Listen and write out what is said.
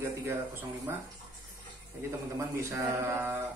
3305. Jadi teman-teman bisa.